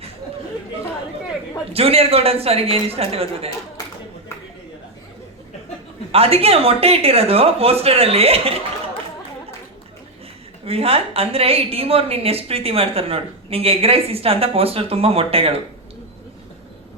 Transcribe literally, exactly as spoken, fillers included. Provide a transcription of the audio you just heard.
Junior golden ಸ್ಟಾರಿಗೆ ಏನ್ ಇಷ್ಟ ಅಂತ ಇವತ್ತು ಗೊತ್ತಾಯ್ತು. ಅದಕ್ಕೆ ನಾ ಮೊಟ್ಟೆ ಇಟ್ಟಿರೋದು ಪೋಸ್ಟರ್ ಅಲ್ಲಿ. ವಿಹಾನ್, ಅಂದ್ರೆ ಈ ಟೀಮ್ ಅವ್ರು ನಿನ್ನ ಎಷ್ಟು ಪ್ರೀತಿ ಮಾಡ್ತಾರೆ ನೋಡಿ. ನಿಂಗೆ ಎಗ್ ರೈಸ್ ಇಷ್ಟ ಅಂತ ಪೋಸ್ಟರ್ ತುಂಬಾ ಮೊಟ್ಟೆಗಳು.